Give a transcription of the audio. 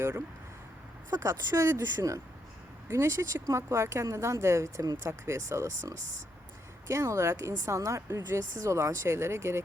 Fakat şöyle düşünün. Güneşe çıkmak varken neden D vitamini takviyesi alasınız? Genel olarak insanlar ücretsiz olan şeylere gerek